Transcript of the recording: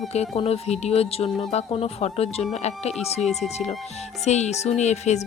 কোনো ভিডিওর জন্য বা কোনো ফটোর জন্য একটা ইস্যু এসেছিল। সেই ইস্যু নিয়ে ফেসবুক।